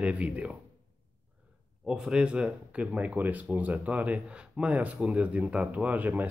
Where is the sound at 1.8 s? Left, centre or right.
Centre.